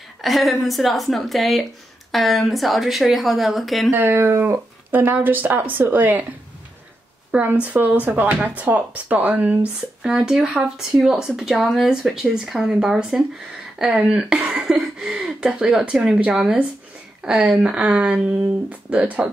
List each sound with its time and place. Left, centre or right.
0.2 s speech: centre
3.9 s speech: right
7.2 s speech: centre
10.0 s speech: centre
14.3 s a sound: centre
15.1 s speech: centre